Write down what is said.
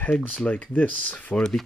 Pegs like this for the